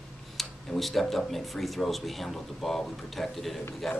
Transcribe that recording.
And we stepped up, made free throws, we handled the ball, we protected it, we got it.